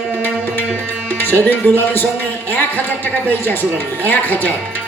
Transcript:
সেদিন দুলালের সঙ্গে 1000 টাকা পেয়েছে আসুরানি, 1000।